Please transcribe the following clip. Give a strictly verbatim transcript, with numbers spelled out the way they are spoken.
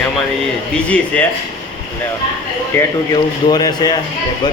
અમારી બીજી છે, એટલે ટેટુ કે એવું દોરે છે. એ.